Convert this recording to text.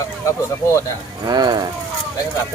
ข้าวสวนข้าวโพดเนี่ย แล้วก็แบบ